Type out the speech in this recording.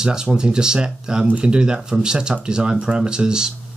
So that's one thing to set. We can do that from setup design parameters.